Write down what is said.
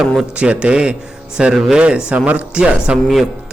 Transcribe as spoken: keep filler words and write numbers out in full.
ముచ్యతే survey Samarthya Samyukta.